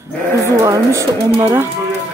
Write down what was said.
Kuzu varmış onlara.